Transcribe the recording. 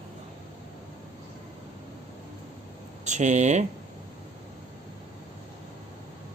6।